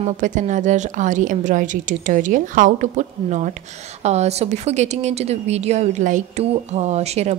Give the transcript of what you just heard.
Up with another Aari embroidery tutorial, how to put knot. So before getting into the video, I would like to share a